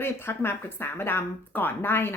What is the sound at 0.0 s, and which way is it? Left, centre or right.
Speech, left.